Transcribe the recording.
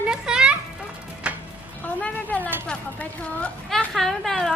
นะคะ อ๋อแม่ไม่เป็นไรปล่อยเขาไปเถอะแม่คะไม่เป็นไรหรอก